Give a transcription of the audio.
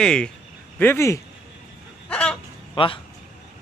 ஏய் பேபி வா.